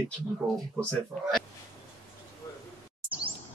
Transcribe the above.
Mko safe.